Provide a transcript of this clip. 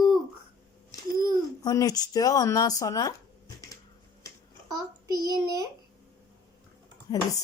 13'tü. Ondan sonra Alt bir yeni. Hadi.